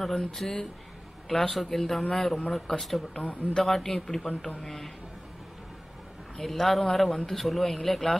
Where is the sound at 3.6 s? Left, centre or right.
Centre.